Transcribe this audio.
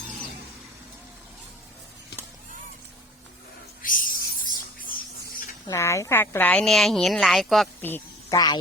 หลายคักหลายแน่เห็นหลายกอกปีกไก่